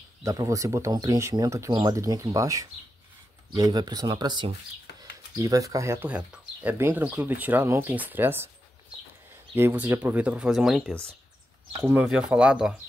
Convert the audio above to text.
Dá pra você botar um preenchimento aqui, uma madeirinha aqui embaixo. E aí vai pressionar pra cima. E ele vai ficar reto, reto. É bem tranquilo de tirar, não tem estresse. E aí você já aproveita pra fazer uma limpeza. Como eu havia falado, ó.